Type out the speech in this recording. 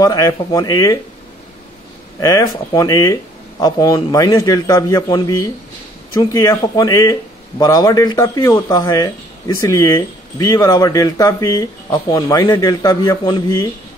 F upon A, F upon A upon minus delta V upon V। चूंकि F upon ए बराबर delta P होता है, इसलिए V बराबर delta P upon minus delta V upon V।